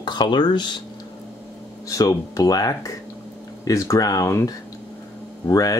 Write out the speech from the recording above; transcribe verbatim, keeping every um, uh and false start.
Colors. So black is ground, red.